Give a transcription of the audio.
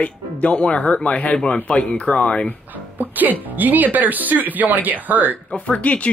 I don't want to hurt my head when I'm fighting crime. Well, kid, you need a better suit if you don't want to get hurt. Oh, forget you.